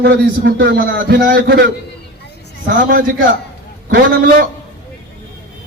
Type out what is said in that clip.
కూడా తీసుకుంటూ మన అధినాయకుడు సామాజిక కోణంలో.